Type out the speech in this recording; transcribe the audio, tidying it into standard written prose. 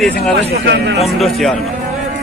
Deyirsin qardaş? 14 yarım.